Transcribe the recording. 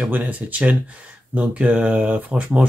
Abonné à cette chaîne. Donc franchement,